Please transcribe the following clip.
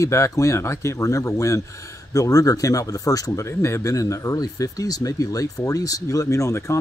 Back when, I can't remember when Bill Ruger came out with the first one, but it may have been in the early 50s, maybe late 40s. You let me know in the comments.